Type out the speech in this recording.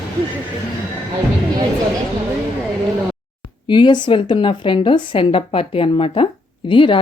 US వెళ్తున్న friend send-up party అనమాట. ఇది.